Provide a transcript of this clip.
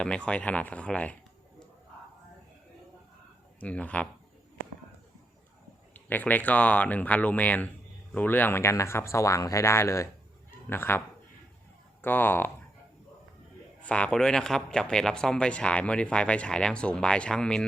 ไม่ค่อยถนัดสักเท่าไหร่ นี่นะครับ เล็กๆก็ 1,000 ลูเมน รู้เรื่องเหมือนกันนะครับ สว่างใช้ได้เลย นะครับ ก็ ฝากไว้ด้วยนะครับ จากเพจรับซ่อมไฟฉาย Modify ไฟฉายแรงสูง by ช่างมิ้น